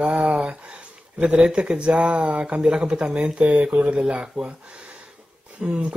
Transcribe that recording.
Vedrete che già cambierà completamente il colore dell'acqua.